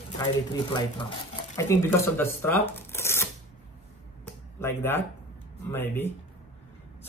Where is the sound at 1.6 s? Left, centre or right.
Centre.